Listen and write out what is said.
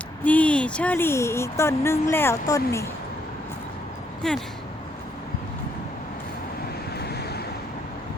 นี่เชอรี่อีกต้นหนึ่งแล้วต้นนี่ นั่น